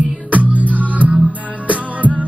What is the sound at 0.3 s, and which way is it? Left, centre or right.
Music, right.